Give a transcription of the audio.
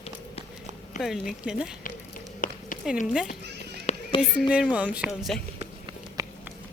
Böylelikle de benim de resimlerim olmuş olacak.